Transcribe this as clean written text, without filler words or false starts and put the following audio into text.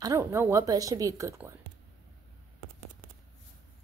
I don't know what, but it should be a good one.